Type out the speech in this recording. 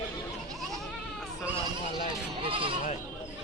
আসসালামু আলাইকুম ভাই।